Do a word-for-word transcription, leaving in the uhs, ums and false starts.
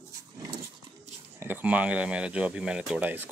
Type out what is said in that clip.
देखो मांग रहा है मेरा जो अभी मैंने तोड़ा है इसको।